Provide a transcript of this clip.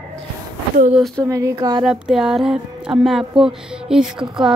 तो दोस्तों मेरी कार अब तैयार है। अब मैं आपको इस कार।